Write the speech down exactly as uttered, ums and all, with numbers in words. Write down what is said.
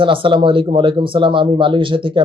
আসসালামু আলাইকুম। ওয়ালাইকুম সালাম। আমি মালয়েশিয়া থেকে।